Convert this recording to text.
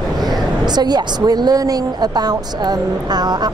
So yes, we're learning about our